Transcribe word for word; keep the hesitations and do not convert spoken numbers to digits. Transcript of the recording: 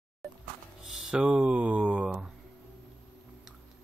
So.